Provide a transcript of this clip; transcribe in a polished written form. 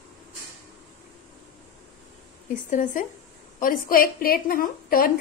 इस तरह से। और इसको एक प्लेट में हम टर्न।